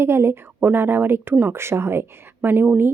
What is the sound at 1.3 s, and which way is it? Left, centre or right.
Speech, right.